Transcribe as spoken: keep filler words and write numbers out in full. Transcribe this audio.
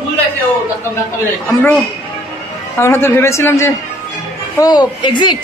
আমরা আমরা তো ভেবেছিলাম যে ও এক্সিট।